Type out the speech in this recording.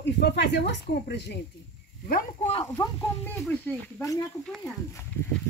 E vou fazer umas compras, gente. Vamos comigo, gente. Vamos me acompanhando.